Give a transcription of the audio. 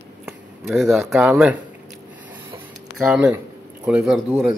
Vedete la carne con le verdure.